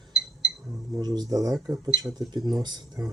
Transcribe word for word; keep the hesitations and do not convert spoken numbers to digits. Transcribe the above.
Можу здалека почати підносити.